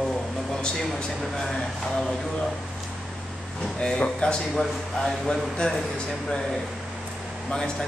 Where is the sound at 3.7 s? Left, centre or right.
Centre.